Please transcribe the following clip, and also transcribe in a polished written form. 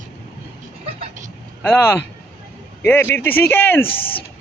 Ano? Okay, 50 seconds.